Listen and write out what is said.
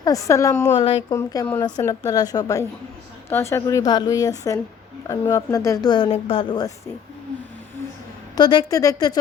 আসসালামু আলাইকুম, কেমন আছেন আপনারা সবাই? তো আশা করি ভালোই আছেন। আমিও আপনাদের দোয়ায় অনেক ভালো আছি। তো দেখতে দেখতে।